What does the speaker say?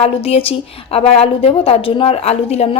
আলু দিয়েছি, আবার আলু দেবো, তার জন্য আর আলু দিলাম না।